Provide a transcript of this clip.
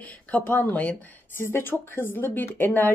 Kapanmayın. Sizde çok hızlı bir enerji.